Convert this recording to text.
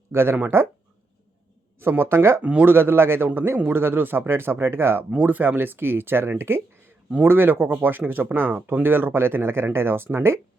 గది అనమాట. సో మొత్తంగా 3 గదుల్లాగా అయితే ఉంటుంది. 3 గదులు సపరేట్ సపరేట్గా 3 ఫ్యామిలీస్కి ఇచ్చారు రెంట్కి. 3,000 ఒక్కొక్క పోర్షన్కి చొప్పున 9,000 రూపాయలు అయితే నెలకి రెంట్ అయితే వస్తుందండి.